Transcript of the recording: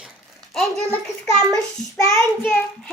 Angela kıskanmış bence.